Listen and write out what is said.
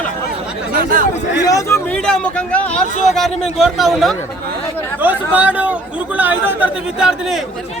ఈరోజు మీడియా ముఖంగా ఆర్సీఓ గారిని మేము కోరుతా ఉన్నాం. దోసపాడు గురుకుల 5వ తరగతి విద్యార్థిని.